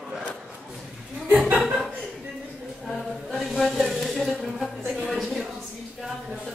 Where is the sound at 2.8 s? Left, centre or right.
Centre.